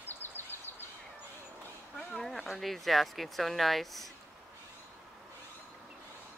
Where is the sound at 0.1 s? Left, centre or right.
Left.